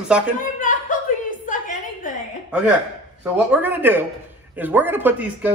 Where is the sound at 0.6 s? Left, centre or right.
Left.